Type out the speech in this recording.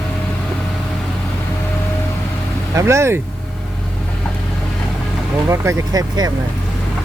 ทำเลย โรงรถก็จะแคบๆหน่อย